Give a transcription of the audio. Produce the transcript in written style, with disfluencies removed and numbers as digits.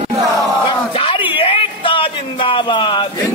कर्मचारी एकता जिंदाबाद।